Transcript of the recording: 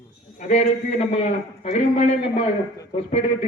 ಅದೇ ರೀತಿ ನಮ್ಮ ಅಗರಿಮಳೆ ನಮ್ಮ ಹೊಸಪೇಟೆ.